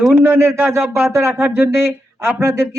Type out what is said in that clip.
উন্নয়নের কাজ অব্যাহত রাখার জন্য আপনাদেরকে।